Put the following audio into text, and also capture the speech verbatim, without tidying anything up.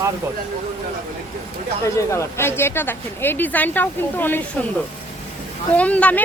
এই যে কালারটা। এই যে এটা দেখেন, এই ডিজাইনটাও কিন্তু অনেক সুন্দর, কম দামে।